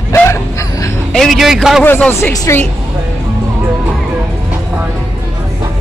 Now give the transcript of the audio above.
Maybe doing cartwheels on 6th Street.